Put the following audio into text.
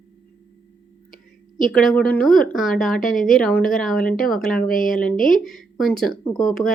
ఇక్కడ కూడాను డాట్ అనేది రౌండ్గా రావాలంటే ఒకలాగా వేయాలండి, కొంచెం గోపుగా.